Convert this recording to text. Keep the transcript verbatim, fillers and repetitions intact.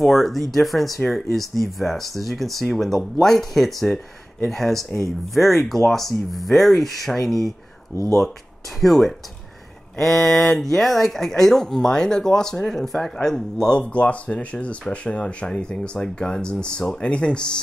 For the difference here is the vest. As you can see, when the light hits it, it has a very glossy, very shiny look to it. And yeah, like I, I don't mind a gloss finish. In fact, I love gloss finishes, especially on shiny things like guns and silver, anything.